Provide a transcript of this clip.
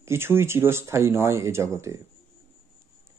কিছুই চিরস্থায়ী নয় এ জগতে।